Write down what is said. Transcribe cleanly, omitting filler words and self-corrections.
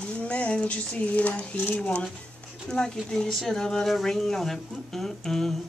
Man, don't you see that he want it? Like it, then you should have put a ring on it. Mm-mm-mm.